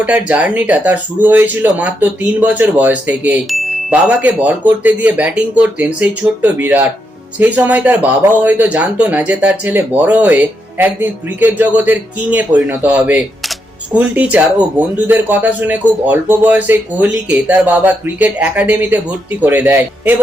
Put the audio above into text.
ওঠার জার্নিটা তার শুরু হয়েছিল মাত্র 3 বছর বয়স থেকে। বাবাকে বল করতে দিয়ে ব্যাটিং করতেন সেই ছোট্ট বিরাট। সেই সময় তার বাবাও হয়তো জানতো না যে তার ছেলে বড় হয়ে একদিন ক্রিকেট জগতের কিংয়ে পরিণত হবে। স্কুল টিচার ও বন্ধুদের কথা শুনে খুব অল্প বয়সে কোহলিকে তার বাবা ক্রিকেট একাডেমিতে ভর্তি করে দেয়। এবং